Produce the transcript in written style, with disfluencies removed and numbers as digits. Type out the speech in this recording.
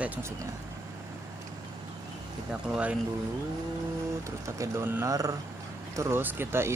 Maksudnya. Kita keluarin dulu, terus pakai donor, terus kita.